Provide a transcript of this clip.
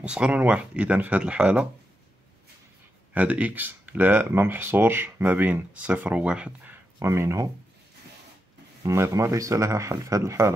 وصغر من 1. إذا في هذه الحالة هاد x لا ما محصورش ما بين 0 و1، ومنه النظمة ليس لها حل في هذه الحالة.